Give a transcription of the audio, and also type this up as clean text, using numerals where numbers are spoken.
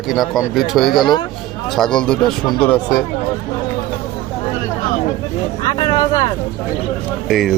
কিনা কমপ্লিট হয়ে গেল। ছাগল দুটো সুন্দর আছে। 18,000। এই।